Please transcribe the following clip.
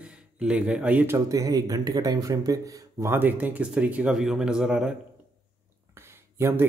ले गए। आइए चलते हैं 1 घंटे का टाइम फ्रेम पे, वहाँ देखते हैं किस तरीके का व्यू हमें नज़र आ रहा है। ये हम देख।